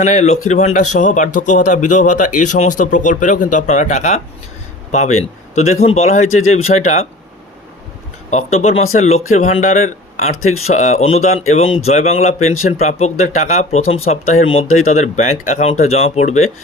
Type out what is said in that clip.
এখানে লক্ষ্মীর ভাণ্ডার সহ বার্ধক্য ভাতা, বিধবা ভাতা এই সমস্ত প্রকল্পেরও কিন্তু আপনারা টাকা পাবেন। তো দেখুন, বলা হয়েছে যে বিষয়টা, অক্টোবর মাসের লক্ষ্মীর ভাণ্ডারের আর্থিক অনুদান এবং জয় বাংলা পেনশন প্রাপকদের টাকা প্রথম সপ্তাহের মধ্যেই তাদের ব্যাংক অ্যাকাউন্টে জমা পড়বে।